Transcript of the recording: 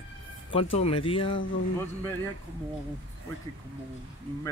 ¿Cuánto medía, don? Pues medía como, fue que como un